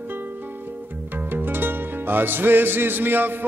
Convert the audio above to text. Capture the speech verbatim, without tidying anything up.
Às vezes me